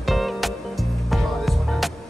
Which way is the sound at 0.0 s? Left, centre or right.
Centre.